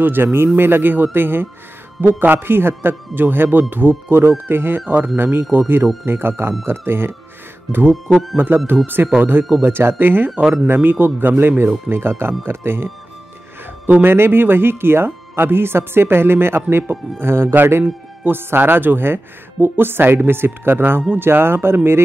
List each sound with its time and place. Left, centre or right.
0.0 s speech: right
7.9 s speech: centre
8.8 s speech: right
14.0 s speech: right
17.2 s a man's voice: right